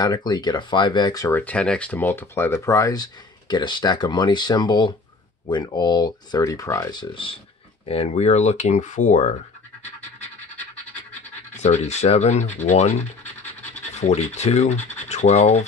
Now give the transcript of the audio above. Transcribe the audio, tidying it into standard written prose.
You get a 5x or a 10x to multiply the prize. Get a stack of money symbol. Win all 30 prizes. And we are looking for 37, 1, 42, 12.